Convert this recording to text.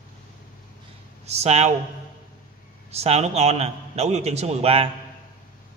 Sau nút on nè, đấu vô chân số 13.